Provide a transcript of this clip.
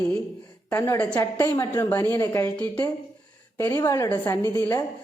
தன்னோட சட்டை மற்றும் பனியனை கழட்டிட்டு பெரியவாளோட சந்நிதியில